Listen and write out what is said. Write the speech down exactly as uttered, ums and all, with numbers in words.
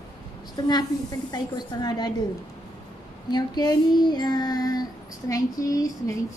Setengah kita, kita ikut setengah dada. Ni okey ni uh, setengah inci, setengah inci.